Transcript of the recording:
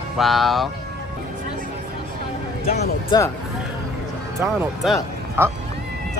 Wow. Donald Duck. Donald Duck. Oh.